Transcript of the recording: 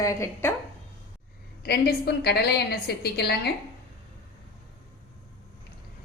ஆகட்டும். 2 ஸ்பூன் கடலை எண்ணெய் சேர்த்திக்கலாங்க.